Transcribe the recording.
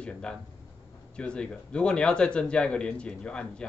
选单，就是这个。如果你要再增加一个连结，你就按一下。